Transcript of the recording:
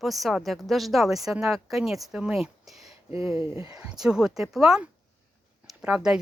Посадок. Дождалися наконець-то ми цього тепла. Правда,